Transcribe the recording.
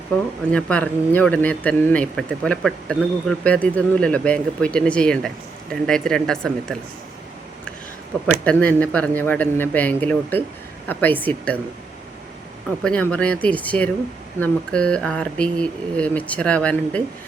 അപ്പോൾ ഞാൻ പറഞ്ഞ ഉടനെ തന്നെ, ഇപ്പോഴത്തെ പോലെ പെട്ടെന്ന് ഗൂഗിൾ പേ അത് ഇതൊന്നുമില്ലല്ലോ, ബാങ്കിൽ പോയിട്ട് തന്നെ ചെയ്യണ്ടേ, 2002 ആ സമയത്തല്ലോ. അപ്പോൾ പെട്ടെന്ന് തന്നെ പറഞ്ഞ പാടെ തന്നെ ബാങ്കിലോട്ട് ആ പൈസ ഇട്ടുതന്നു. അപ്പോൾ ഞാൻ പറഞ്ഞു, ഞാൻ തിരിച്ചു തരും, നമുക്ക് RD മെച്ചുറാവാനുണ്ട്.